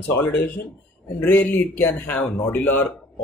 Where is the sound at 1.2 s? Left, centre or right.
Left.